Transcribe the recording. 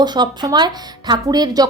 সবসময় ঠাকুরের যখন